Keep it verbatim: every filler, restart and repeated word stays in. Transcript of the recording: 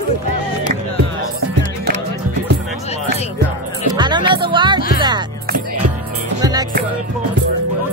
What's the next line? I don't know the words to that. The next one.